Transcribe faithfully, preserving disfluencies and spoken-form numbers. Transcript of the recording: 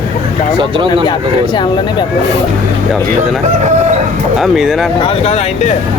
సజ్జన ఉందన్న. ఎవరి మీదేనా? ఆ, మీదేనా? కాదు కాదు, అయిందే.